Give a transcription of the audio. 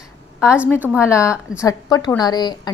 आज मी तुम्हाला झटपट होणारे.